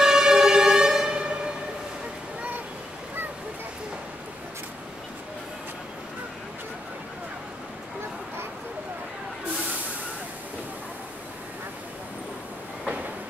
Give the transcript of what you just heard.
(no speech)